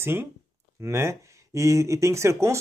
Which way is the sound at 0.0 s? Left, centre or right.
Right.